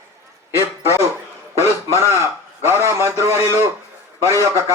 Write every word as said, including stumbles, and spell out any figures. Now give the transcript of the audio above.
ఈ మన గౌరవ మంత్రివర్యులు మరి యొక్క.